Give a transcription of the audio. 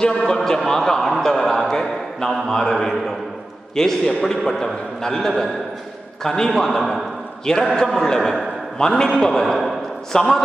கொஞ்சமாக ஆண்டவராக நாம் மாற வேண்டும். இயேசு எப்படிப்பட்டவர்? நல்லவர், கனிவானவர், இரக்கமுள்ளவர், மன்னிப்பவர், சமாதான.